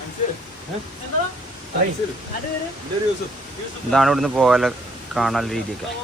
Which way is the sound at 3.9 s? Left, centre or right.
Centre.